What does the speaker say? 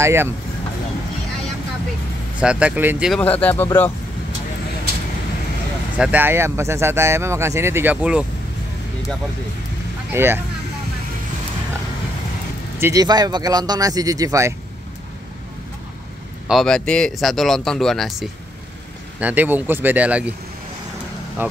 Ayam. Kelinci ayam KB. Sate kelinci, lu mau sate apa, bro? Sate ayam, pesan sate ayamnya makan sini 30. 3 porsi. Iya. Cici Fai pakai lontong nasi Cici Fai. Oh, berarti satu lontong dua nasi. Nanti bungkus beda lagi.